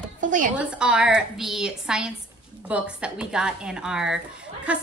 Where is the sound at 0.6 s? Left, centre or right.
Centre.